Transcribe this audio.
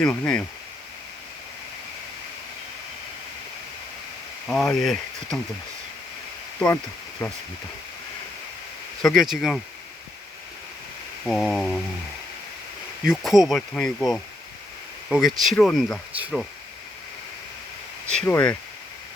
하네요. 아, 예, 두 탕 들어왔어요. 또 한 탕 들어왔습니다. 저게 지금 6호 벌통이고 여기 7호입니다. 7호. 7호에.